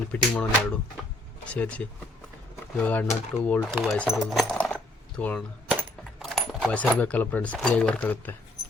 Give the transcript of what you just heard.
Fitting ಮಾಡೋಣ ಎರಡು ಸೇರಿಸಿ. ಇವಾಗ ನಟ್ಟು, ಬೋಲ್ಟು, ವೈಸರು ತೊಗೊಳ್ಳೋಣ. ವೈಸರ್ ಬೇಕಲ್ಲ ಫ್ರೆಂಡ್ಸ್, ಫ್ರೀಯಾಗಿ ವರ್ಕ್ ಆಗುತ್ತೆ.